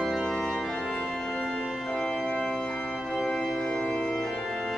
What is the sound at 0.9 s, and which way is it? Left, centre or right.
Organ, centre.